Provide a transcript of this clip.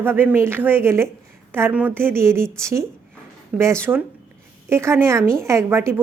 ভাবে মেল্ট হয়ে গেলে তার মধ্যে দিয়ে দিচ্ছি বেসন। এখানে আমি এক বাটি।